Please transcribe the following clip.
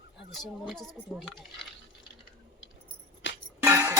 आधी शेंगदाण्याचंच कुटून घेते.